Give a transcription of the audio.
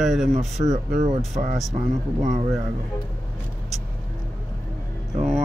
Them not free up the road fast, man. We could go on where I go. Don't